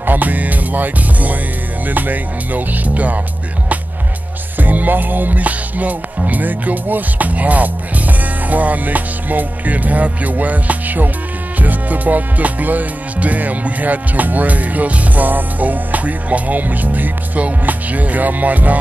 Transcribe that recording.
I'm in like Flynn and ain't no stopping. Seen my homie Snow, nigga was poppin'. Chronic smoking, have your ass choking. Just about to blaze, damn, we had to raise. Cause 5-0 creep, my homies peep, so we jet. Got my